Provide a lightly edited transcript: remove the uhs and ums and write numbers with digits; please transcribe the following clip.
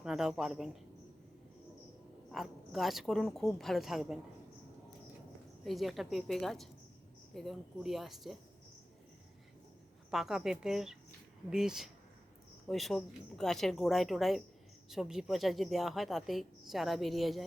আপনারাও পারবেন। আর গাছ করুন, খুব ভালো থাকবেন। এই যে একটা পেঁপে গাছ, এই দেখুন কুড়ি আসছে। পাকা পেঁপের বীজ ওই সব গাছের গোড়ায় টোড়ায় সবজি পচা যে দেওয়া হয়, তাতেই চারা বেরিয়ে যায়।